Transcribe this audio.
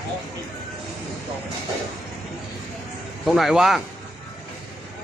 ตรงไหนว่าง